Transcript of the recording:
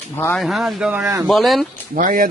ভাই, হ্যাঁ, দিতে না কেন? বলেন। ভাই।